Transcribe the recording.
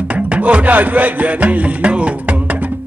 Ó dájú ẹ̀jẹ̀ ní ìyó òkun.